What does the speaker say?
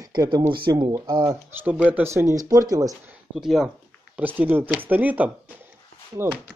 К этому всему. А чтобы это все не испортилось, тут я простелил текстолитом. Ну,